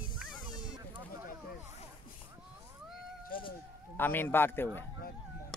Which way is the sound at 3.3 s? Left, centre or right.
Centre.